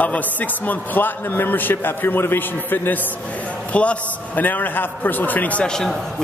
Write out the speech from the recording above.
Of a 6-month platinum membership at Pure Motivation Fitness, plus an hour and a half personal training session.